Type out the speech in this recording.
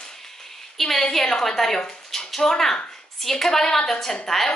Y me decía en los comentarios, chochona, si es que vale más de 80 euros.